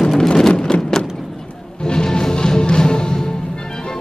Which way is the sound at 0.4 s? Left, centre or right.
Left.